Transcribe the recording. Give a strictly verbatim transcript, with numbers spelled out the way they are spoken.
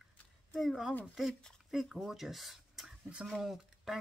They are, they're, they're gorgeous. And some more.